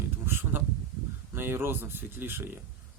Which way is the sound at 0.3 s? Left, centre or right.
Right.